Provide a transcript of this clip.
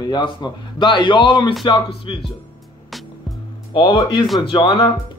Jasno. Da, i ovo mi se jako sviđa. Ovo iznad đona.